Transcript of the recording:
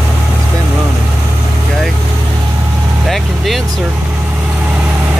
It's been running, okay? That condenser.